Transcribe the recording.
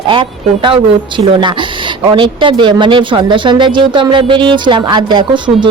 এক ফোঁটাও রোদ ছিল না। অনেকটা মানে সন্ধ্যা সন্ধ্যা যেহেতু আমরা বেরিয়েছিলাম। আর দেখো সূর্য।